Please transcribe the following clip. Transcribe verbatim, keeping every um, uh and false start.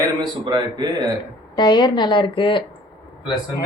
டயருமே சூப்பரா இருக்கு. டயர் நல்லா இருக்கு. ப்ளஸ் வந்து.